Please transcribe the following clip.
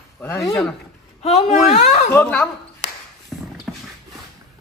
Ở đây xem nào. Thơm lắm. Thơm lắm.